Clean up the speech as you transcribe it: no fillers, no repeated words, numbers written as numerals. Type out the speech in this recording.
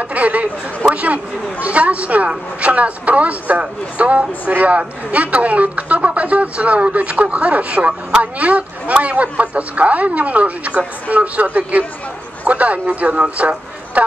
Смотрели. В общем, ясно, что нас просто дурят. И думают, кто попадется на удочку, хорошо. А нет, мы его потаскаем немножечко, но все-таки куда они денутся? Там.